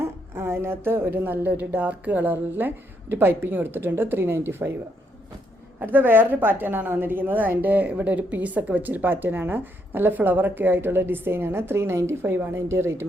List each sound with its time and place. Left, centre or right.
0.0 s a sound: right
1.2 s speech: right
5.8 s speech: right